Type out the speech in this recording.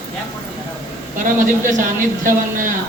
ಪರಮದಿವ್ಯ ಸಾನ್ನಿಧ್ಯವನ್ನು.